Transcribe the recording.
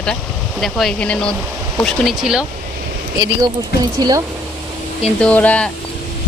দেখো এখানে নদী পুষ্কুনি ছিল, এদিকেও পুষ্কুনি ছিল, কিন্তু ওরা।